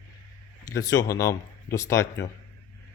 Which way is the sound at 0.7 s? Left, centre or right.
Centre.